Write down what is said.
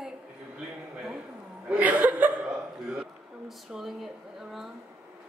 If you blink when I'm just rolling it around.